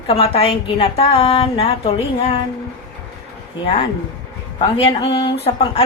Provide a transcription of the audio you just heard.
Kamatayang ginataan na tulingan. Yan. Pangyan ang sa pang.